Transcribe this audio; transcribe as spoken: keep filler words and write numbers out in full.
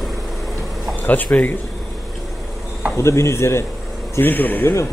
Kaç beygir? Bu da bin üzeri. Twin turbo görmüyor musun?